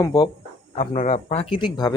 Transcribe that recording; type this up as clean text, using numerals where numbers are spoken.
সম্ভব আপনারা প্রাকৃতিকভাবে।